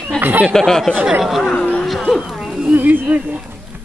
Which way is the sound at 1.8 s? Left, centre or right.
Centre.